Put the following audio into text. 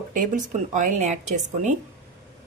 1 table spoon ఆయిల్ని add చేసుకుని.